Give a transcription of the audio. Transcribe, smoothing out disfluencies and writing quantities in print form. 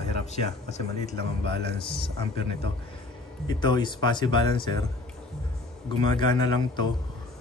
Hirap siya kasi maliit lang ang balance ampere nito. Ito is passive balancer. Gumagana lang to.